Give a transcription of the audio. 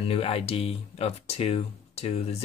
New ID of 2 to the